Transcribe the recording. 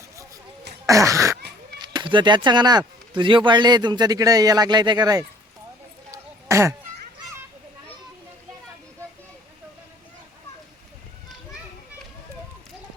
तर त्याच सांगा ना, तुझे पडले तुमच्या तिकडे या लागलाय ते कराय.